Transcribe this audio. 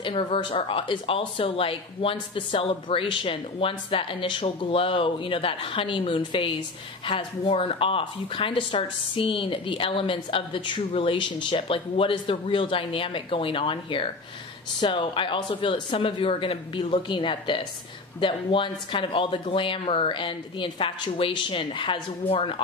In reverse is also like once the celebration, once that initial glow, you know, that honeymoon phase has worn off, you kind of start seeing the elements of the true relationship. Like, what is the real dynamic going on here? So I also feel that some of you are going to be looking at this, that once kind of all the glamour and the infatuation has worn